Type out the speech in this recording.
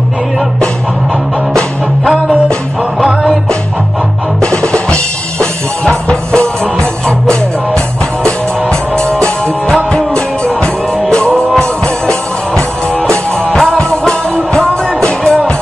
Near, I kinda lose my mind. It's not the perfume that you wear. It's not the ribbon in your hair. I don't mind you coming here.